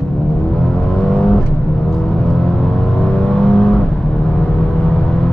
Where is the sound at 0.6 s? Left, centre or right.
Left.